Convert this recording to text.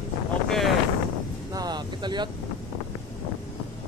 Oke. Nah, kita lihat.